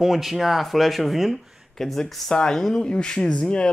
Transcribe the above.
Pontinho, a flecha vindo, quer dizer que saindo, e o xizinho é